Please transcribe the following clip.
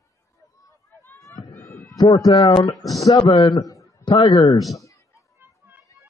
Fourth down, 7, Tigers.